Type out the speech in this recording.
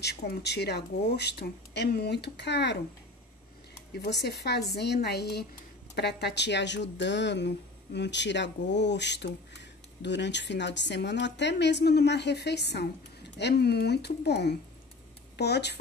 Como tira-gosto, é muito caro. E você fazendo aí pra tá te ajudando num tira-gosto durante o final de semana ou até mesmo numa refeição, é muito bom. Pode